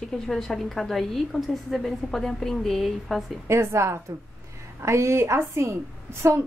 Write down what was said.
Que a gente vai deixar linkado aí, quando vocês receberem, vocês podem aprender e fazer. Exato. Aí, assim, são